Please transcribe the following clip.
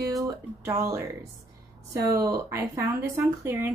$2. So I found this on clearance.